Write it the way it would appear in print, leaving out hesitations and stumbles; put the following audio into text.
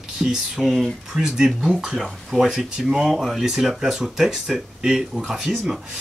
Qui sont plus des boucles pour effectivement laisser la place au texte et au graphisme.